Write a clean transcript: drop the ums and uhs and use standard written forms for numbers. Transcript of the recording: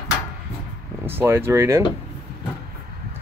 And slides right in.